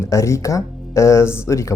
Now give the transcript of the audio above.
Ріка. Ріка.